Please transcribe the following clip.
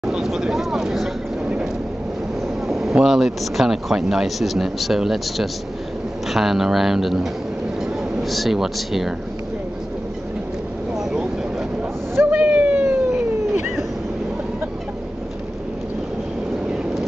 Well, it's kind of quite nice, isn't it? So let's just pan around and see what's here. Sweet!